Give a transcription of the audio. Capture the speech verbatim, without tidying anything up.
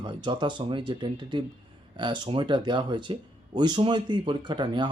হয়, যথাসময়ে যে টেন্টেটিভ সময়টা দেওয়া হয়েছে ওই সময়তেই পরীক্ষাটা নেওয়া।